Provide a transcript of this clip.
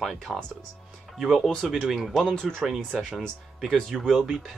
Casters. You will also be doing 1-on-2 training sessions because you will be